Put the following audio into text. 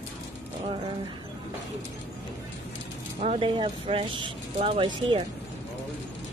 Or wow, they have fresh flowers here.